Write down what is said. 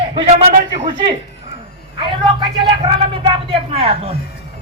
तुझ्या मनाची खुशी. अरे, लोकांच्या लेकराला मी दाब देत नाही अजून.